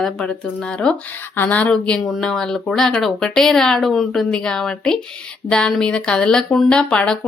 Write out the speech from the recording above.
బాధపడుతున్నారో, అనారోగ్యంగా ఉన్న వాళ్ళు కూడా అక్కడ ఒకటే రాడు ఉంటుంది కాబట్టి దాని మీద కదలకుండా పడకుండా.